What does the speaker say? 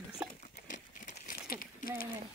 نه، نه.